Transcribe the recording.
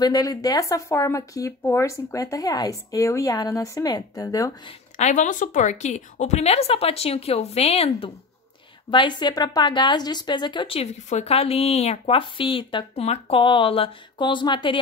Vendo ele dessa forma aqui por R$ 50. Eu, Yara Nascimento, entendeu? Aí vamos supor que o primeiro sapatinho que eu vendo vai ser para pagar as despesas que eu tive, que foi com a linha, com a fita, com uma cola, com os materiais.